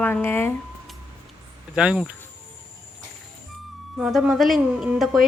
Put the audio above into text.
வாங்க. சாமி கும்பிடு. முதல்ல இந்த கோயில்.